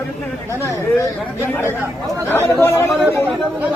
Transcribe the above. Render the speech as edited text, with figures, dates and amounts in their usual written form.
नाही.